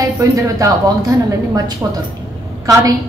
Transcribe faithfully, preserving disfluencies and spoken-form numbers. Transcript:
అయిపోయిన తర్వాత ఆ వాగ్దానాలన్నీ మర్చిపోతారు. కానీ.